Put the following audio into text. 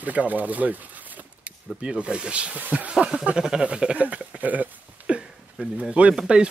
Voor de camera, dat is leuk. Voor de Piro-kijkers. Wil je PS?